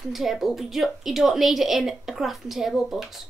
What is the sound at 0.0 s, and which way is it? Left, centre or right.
A woman's voice, centre.